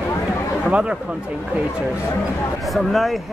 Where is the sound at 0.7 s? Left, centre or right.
Centre.